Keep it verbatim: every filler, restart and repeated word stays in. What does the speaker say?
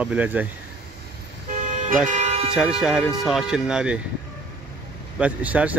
Biləcək. Bəs İçəri şəhərin sakinləri, bəs İçəri.